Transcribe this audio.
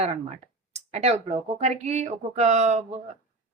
అనమాట. అంటే ఇప్పుడు ఒక్కొక్కరికి ఒక్కొక్క.